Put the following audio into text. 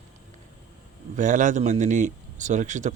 వేలాది మందిని సురక్షిత.